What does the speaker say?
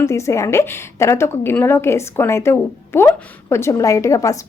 తీసేయండి. తర్వాత ఒక గిన్నెలోకి వేసుకొని అయితే ఉప్పు, కొంచెం లైట్గా పసుపు.